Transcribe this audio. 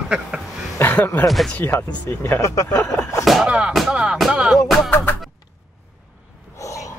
咪黐撚線嘅。得啦，得啦，得啦。